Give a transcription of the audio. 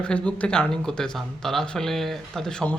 Facebook থেকে earning করতে চান তারা আসলে তাদের সমস্যা।